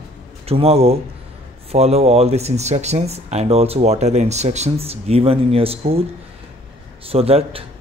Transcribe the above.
Tomorrow, follow all these instructions and also what are the instructions given in your school so that